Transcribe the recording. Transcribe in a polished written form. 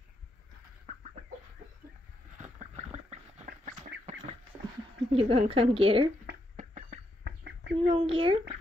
You going to come get her? You going to get her?